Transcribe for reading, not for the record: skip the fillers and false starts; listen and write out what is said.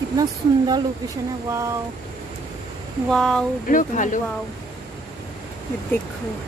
कितना सुंदर लोकेशन है, वाओ वाओ लो खा लो। वाओ। ये देखो।